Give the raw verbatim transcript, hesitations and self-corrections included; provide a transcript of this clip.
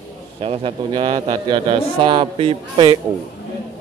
Salah satunya tadi ada sapi P O.